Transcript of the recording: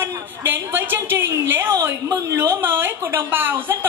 Đến với chương trình lễ hội mừng lúa mới của đồng bào dân tộc.